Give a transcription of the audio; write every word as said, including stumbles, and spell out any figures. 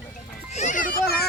ঢুকো, ঢুকো, হ্যাঁ।